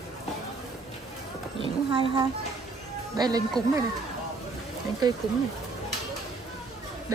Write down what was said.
Những hay ha. Đây lên cúng này này. Lên cây cúng này.